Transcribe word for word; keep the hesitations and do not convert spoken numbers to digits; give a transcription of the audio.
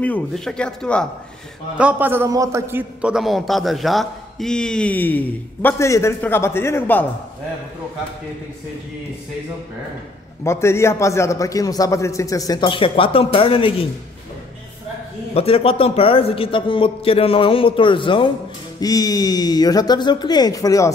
Mil, deixa quieto que lá. Então, rapaziada, a moto aqui toda montada já. E bateria, deve trocar a bateria, nego Bala? É, vou trocar porque tem que ser de seis amperes, mano. Bateria, rapaziada, pra quem não sabe, bateria de cento e sessenta, acho que é quatro amperes, né, neguinho? É fraquinho. Bateria quatro amperes, aqui tá com, querendo ou não, é um motorzão. E eu já até avisei o cliente, falei, ó,